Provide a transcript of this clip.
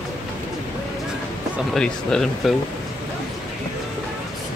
Somebody slid and poop.